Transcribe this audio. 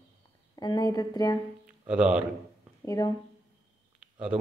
എന്നാൽ ഇതെത്രയാണ്? അത് 6. ഇതോ? അതും.